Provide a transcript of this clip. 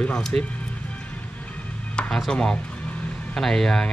Bao ship. Mã số 1. Cái này.